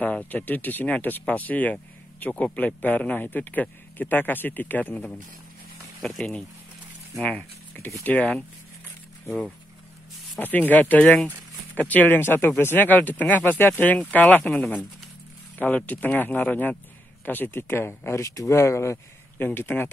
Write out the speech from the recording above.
Jadi di sini ada spasi ya, cukup lebar. Nah, itu kita kasih 3 teman-teman. Seperti ini. Nah, gede-gedean. Tuh. Pasti nggak ada yang kecil yang satu. Biasanya kalau di tengah pasti ada yang kalah teman-teman. Kalau di tengah naruhnya kasih 3, harus 2 kalau yang di tengah.